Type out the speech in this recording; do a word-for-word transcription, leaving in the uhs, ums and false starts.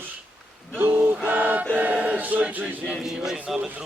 Ducha też ojczyźnie miłej służ.